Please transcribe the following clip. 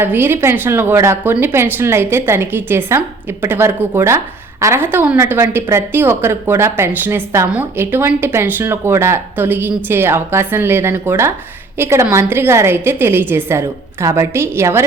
వీరి పెన్షన్లు కూడా కొన్ని పెన్షన్లు అయితే తనిఖీ చేశాం. ఇప్పటి వరకు కూడా అర్హత ఉన్నటువంటి ప్రతి ఒక్కరికి కూడా పెన్షన్ ఇస్తాము. ఎటువంటి పెన్షన్లు కూడా తొలగించే అవకాశం లేదని కూడా ఇక్కడ మంత్రి గారు అయితే తెలియజేశారు. కాబట్టి ఎవరి